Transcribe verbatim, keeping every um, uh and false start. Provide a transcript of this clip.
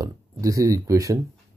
This is equation.